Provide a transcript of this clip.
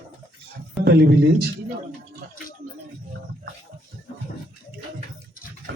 Pally village.